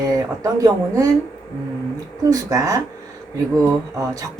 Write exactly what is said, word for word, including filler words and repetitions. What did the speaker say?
어떤 경우는 음, 풍수가, 그리고 어, 적